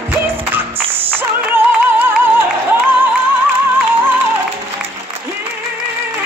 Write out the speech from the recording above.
He's excellent.